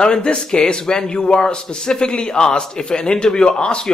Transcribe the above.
Now in this case, when you are specifically asked, if an interviewer asks you